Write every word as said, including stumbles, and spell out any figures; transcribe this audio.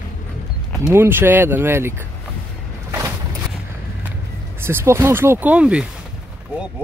Mun še eden velik. Se sploh ne bo šlo v kombi? Bo, bo.